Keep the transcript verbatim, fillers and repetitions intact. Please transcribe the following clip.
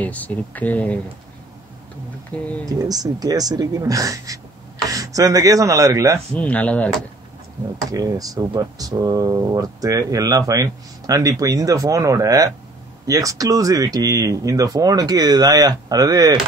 Case இருக்கு இருக்கு. Case case இருக்குன்னு. ஸோ இந்த கேஸும் நல்லா இருக்குல்ல? ம், நல்லா தான் இருக்கு. Okay, super. So worth எல்லாம் ஃபைன். அண்ட் இப்போ இந்த ஃபோனோட எக்ஸ்க்ளூசிவிட்டி, இந்த ஃபோனுக்கு இதுதான், அதாவது.